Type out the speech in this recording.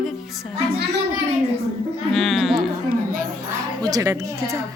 उजेडात घे की जा.